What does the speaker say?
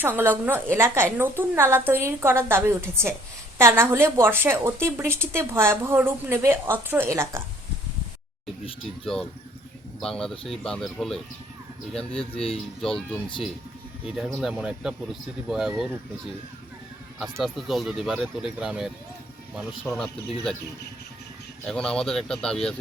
সংলগ্ন এলাকায় নতুন নালা তৈরির করার দাবি উঠেছে। তা না হলে বর্ষায় অতিবৃষ্টিতে ভয়াবহ রূপ নেবে অত্র এলাকা। বৃষ্টির জল বাংলাদেশের এই বাঁধের ফলে এখান দিয়ে যেই জল জমছে, এটা এখন এমন একটা পরিস্থিতি ভয়াবহ রূপ নিয়েছে। আস্তে আস্তে জল যদি বাড়ে তাহলে গ্রামের মানুষ শরণার্থীর দিকে যাচ্ছে। এখন আমাদের একটা দাবি আছে।